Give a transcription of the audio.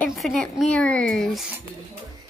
Infinite mirrors.